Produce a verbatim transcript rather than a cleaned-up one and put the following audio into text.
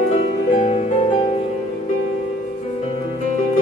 (no speech)